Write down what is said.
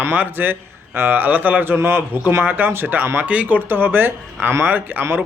আমার যে আল্লাহ তাআলার জন্য হুকুম আহকাম সেটা আমাকেই করতে হবে। আমার।